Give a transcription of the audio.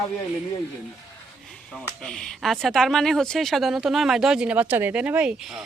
আচ্ছা, তার মানে হচ্ছে সাধারণত 9 মাস 10 দিনে বাচ্চা দেয়, তাই না ভাই?